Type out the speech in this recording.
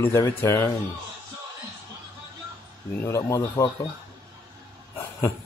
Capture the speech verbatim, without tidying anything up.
Is a return. You know that motherfucker?